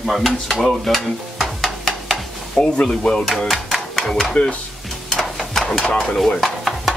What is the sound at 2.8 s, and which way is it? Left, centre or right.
Speech, centre.